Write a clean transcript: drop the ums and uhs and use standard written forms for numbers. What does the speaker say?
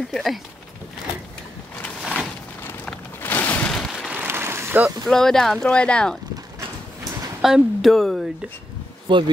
Go, throw it down, throw it down. I'm dead.